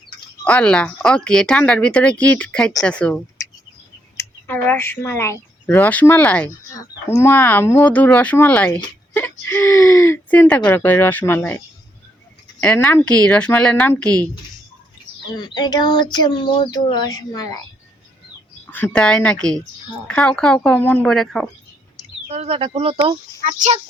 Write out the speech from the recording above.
আল্লাহ, ও কি ঠান্ডার ভিতরে কি খাইতাছো? রসমালাই। রসমালাই? উমা, মধু রসমালাই। চিন্তা করে করে রসমালাই। এর নাম কি? রসমালাইয়ের নাম কি? এটা হচ্ছে মধু রসমালাই। তাই নাকি? খাও খাও খাও, মন ভরে খাও। দরজাটা খুলো তো। আচ্ছা।